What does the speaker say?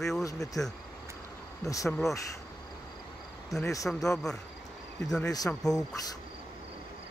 Vi uzmite da sam loš, da nisam dobar i da nisam po ukusu.